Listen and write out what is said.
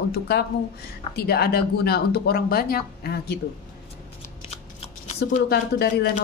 Untuk kamu, tidak ada guna untuk orang banyak, nah gitu. 10 kartu dari.